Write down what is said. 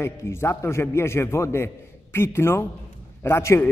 Rzeki za to, że bierze wodę pitną, raczej